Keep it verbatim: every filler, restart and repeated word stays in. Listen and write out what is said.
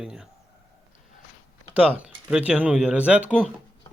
Так, притягнув я розетку.